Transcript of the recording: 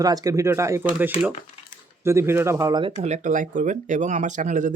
আজকের ভিডিওটা এই পর্যন্তই ছিল। যদি ভিডিওটা ভালো লাগে তাহলে একটা লাইক করবেন এবং আমার চ্যানেলে যদি